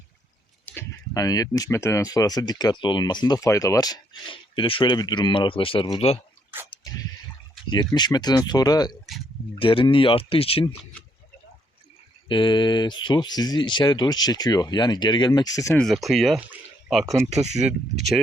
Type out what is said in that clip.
Hani 70 metreden sonrası dikkatli olunmasında fayda var. Bir de şöyle bir durum var arkadaşlar burada. 70 metreden sonra derinliği arttığı için su sizi içeri doğru çekiyor. Yani geri gelmek isteseniz de kıyıya akıntı sizi içeri